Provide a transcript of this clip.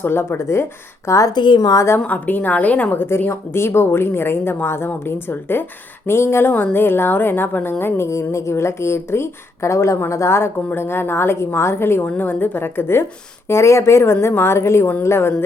சொல்லப்படுது. கார்த்திகை மாதம் அப்படின்னாலே நமக்கு தெரியும் தீப ஒளி நிறைந்த மாதம் அப்படின்னு சொல்லிட்டு. நீங்களும் வந்து எல்லாரும் என்ன பண்ணுங்கள், இன்றைக்கி விளக்கு ஏற்றி கடவுளை மனதார கும்பிடுங்க. நாளைக்கு மார்கழி 1 வந்து பிறக்குது. நிறைய பேர் வந்து மார்கழி 1ல் வந்து.